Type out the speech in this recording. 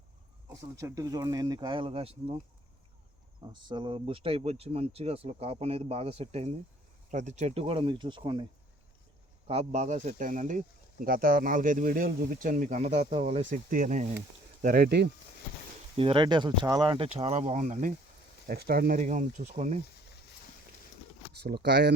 అసలు చెట్టుకు చూడండి ఎన్ని కాయలు కాసిందో. అసలు బుష్ టైప్ వచ్చి మంచిగా అసలు కాపు అనేది బాగా సెట్ అయింది. ప్రతి చెట్టు కూడా మీకు చూసుకోండి, కాపు బాగా సెట్ అయిందండి. గత 4-5 వీడియోలు చూపించాను మీకు అన్నదాత వలయ శక్తి అనే వెరైటీ. ఈ వెరైటీ అసలు చాలా అంటే చాలా బాగుందండి, ఎక్స్ట్రాడినరీగా ఉంది చూసుకోండి. అసలు కాయ.